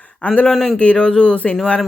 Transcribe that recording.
అందులోనూ ఇంక ఈరోజు శనివారం.